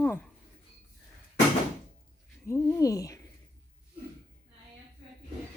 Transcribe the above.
นี่